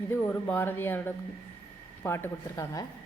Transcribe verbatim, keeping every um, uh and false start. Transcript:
இது ஒரு பாரதியாரோட பாட்டு கொடுத்துருக்காங்க.